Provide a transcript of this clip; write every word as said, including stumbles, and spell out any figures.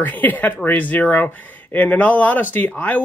At RayZero. And in all honesty, I